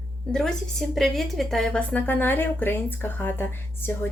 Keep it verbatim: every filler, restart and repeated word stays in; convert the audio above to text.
Друзі, всім привіт! Вітаю вас на каналі Українська хата. Сьогодні